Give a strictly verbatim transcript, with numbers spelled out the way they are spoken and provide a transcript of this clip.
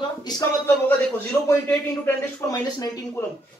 इसका मतलब होगा देखो zero point eight into ten raise power minus nineteen coulomb.